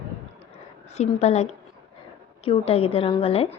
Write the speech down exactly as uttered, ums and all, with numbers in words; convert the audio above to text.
ಸಿಂಪಲಾಗಿ ಕ್ಯೂಟಾಗಿದೆ ರಂಗೋಲಿ.